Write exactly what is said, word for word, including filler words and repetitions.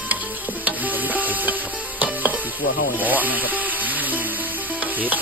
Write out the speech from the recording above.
ผลิต ครับ ที่คั่วเฮานี่นะครับพี่น้องครับ เชฟ